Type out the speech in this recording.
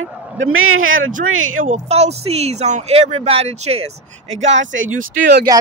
The man had a dream. It was 4 C's on everybody's chest. And God said, you still got